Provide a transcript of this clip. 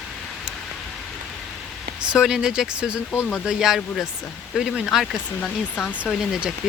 Söylenecek sözün olmadığı yer burası. Ölümün arkasından insan söylenecek bir